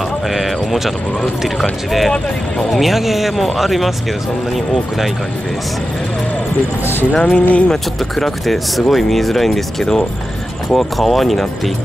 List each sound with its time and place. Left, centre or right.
0.3 s speech: centre
7.2 s music: left
7.7 s speech: centre